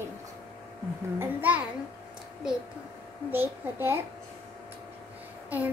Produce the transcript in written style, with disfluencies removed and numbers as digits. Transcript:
And then they put it in.